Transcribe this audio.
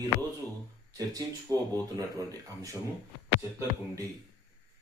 ఈరోజు చర్చించుకోబోతున్నటువంటి అంశము చెత్తకుండి.